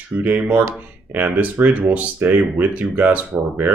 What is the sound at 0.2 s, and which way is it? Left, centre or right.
Speech, right.